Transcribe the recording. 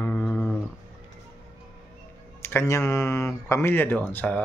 Kanyang pamilya doon sa